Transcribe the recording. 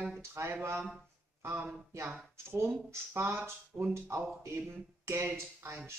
Anlagenbetreiber Strom spart und auch eben Geld einspart.